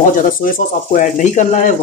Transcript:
बहुत ज़्यादा soya sauce आपको ऐड नहीं करना है।